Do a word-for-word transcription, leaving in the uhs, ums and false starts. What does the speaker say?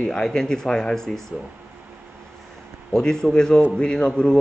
Identify 할 수 있어. 어디 속에서? Within a group.